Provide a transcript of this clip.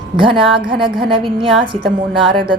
ఘన ఘన ఘన విన్యాసితము నారద.